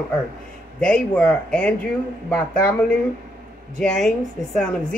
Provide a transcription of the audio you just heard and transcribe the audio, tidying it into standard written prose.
Earth. They were Andrew, Bartholomew, James, the son of